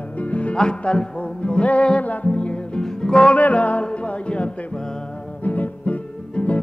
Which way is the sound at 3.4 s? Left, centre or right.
Left.